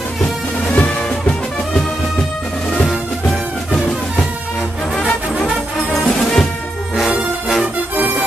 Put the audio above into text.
(no speech)